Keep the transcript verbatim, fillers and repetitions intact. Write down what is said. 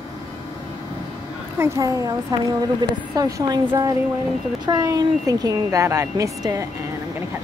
Okay, I was having a little bit of social anxiety waiting for the train, thinking that I'd missed it and I'm gonna catch